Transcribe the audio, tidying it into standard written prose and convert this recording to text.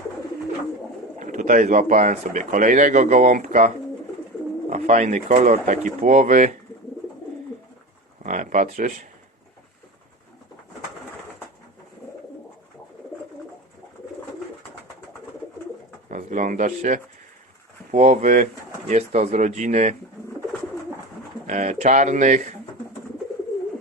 Tutaj złapałem sobie kolejnego gołąbka. A fajny kolor, taki płowy. Ale patrzysz. Rozglądasz się. Płowy. Jest to z rodziny czarnych.